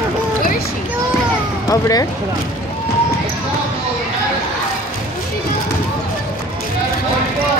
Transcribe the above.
Where is she? Over there.